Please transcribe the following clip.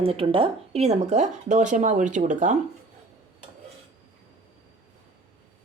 വന്നിട്ടുണ്ട്. ഇനി നമുക്ക് ദോശമാവ് ഒഴിച്ചു കൊടുക്കാം.